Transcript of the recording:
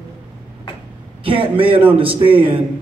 Can't man understand?